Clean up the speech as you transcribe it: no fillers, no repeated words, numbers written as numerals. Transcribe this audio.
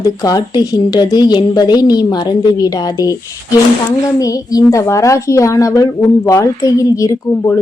காட்டுகின்றது என்பதை நீ மறந்துவிடாதே. என் தங்கமே, இந்த வராகியானவள் உன் வாழ்க்கையில் இருக்கும் பொழுது.